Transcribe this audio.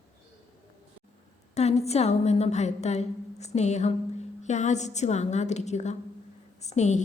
തനിച്ചാവുമെന്ന ഭയത്താൽ സ്നേഹം യാചിച്ച് വാങ്ങാതിരിക്കുക.